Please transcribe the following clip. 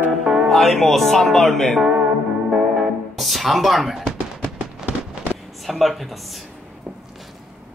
I'm a 삼발맨. 삼발맨. 산발페타스.